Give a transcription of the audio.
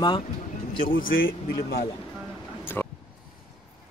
אתם תראו את זה מלמעלה.